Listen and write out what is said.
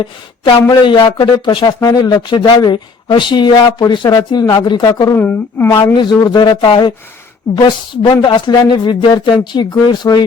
त्यामुळे याकडे प्रशासनाने लक्ष द्यावे अशी या परिसरातील नागरिकांकडून मागणी जोर धरत आहे. बस बंद असल्याने विद्यार्थ्यांची गैरसोय.